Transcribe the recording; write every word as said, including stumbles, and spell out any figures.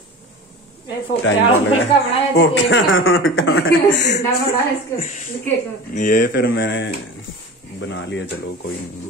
Time बहुत लगा। ये फिर मैंने बना लिया, चलो कोई नहीं।